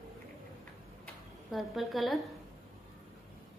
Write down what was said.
Purple colour.